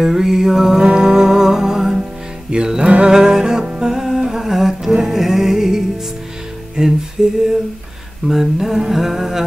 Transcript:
Carry on, you light up my days and fill my nights.